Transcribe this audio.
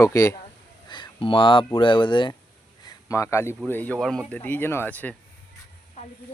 ওকে মা পুরো এবারে মা কালী পুরো এই জবার মধ্যে দিয়ে যেন আছে।